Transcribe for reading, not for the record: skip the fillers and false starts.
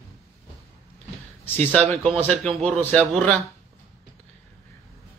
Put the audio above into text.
¿Sí saben cómo hacer que un burro sea burra?